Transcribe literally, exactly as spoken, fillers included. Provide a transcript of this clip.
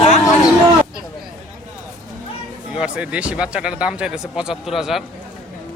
Viewers, এই দেশি বাচ্চাটার দাম চাইতেছে পঁচাত্তর হাজার।